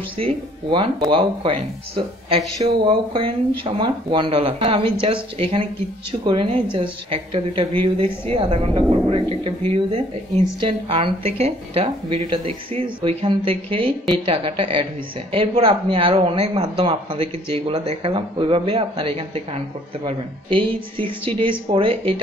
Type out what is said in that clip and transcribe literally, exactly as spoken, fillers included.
করছি one wow coin. So একশো wow coin সমান ওয়ান ডলার। আমি জাস্ট এখানে কিচ্ছু করে নেই, জাস্ট একটা দুইটা ভিডিও দেখছি, আধা ঘন্টা পর পর একটা একটা ভিডিও দেয়, ইনস্ট্যান্ট আর্ন থেকে এটা ভিডিওটা দেখছি, ওইখান থেকেই এই টাকাটা অ্যাড হয়েছে। এরপর আপনি আরো অনেক মাধ্যম আপনাদেরকে যেগুলো দেখালাম ওইভাবে আপনারা এখান থেকে আর্ন করতে পারবেন। এই সিক্সটি ডেজ পরে এই।